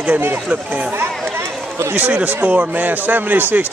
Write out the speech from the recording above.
Gave me the flip cam. You see the score, man. 76.